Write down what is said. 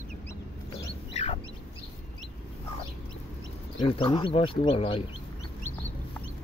Ele tá ali debaixo do balaio.